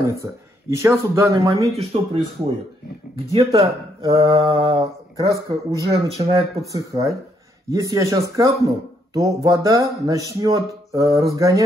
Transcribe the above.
И сейчас в данном моменте что происходит? Где-то краска уже начинает подсыхать. Если я сейчас капну, то вода начнет разгонять.